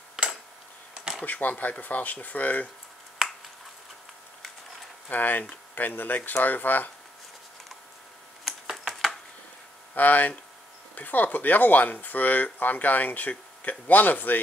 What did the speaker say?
Push one paper fastener through and bend the legs over. And before I put the other one through, I'm going to get one of the